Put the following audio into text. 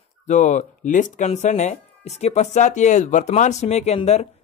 जो list concern है। इसके पश्चात ये वर्तमान समय के अंदर।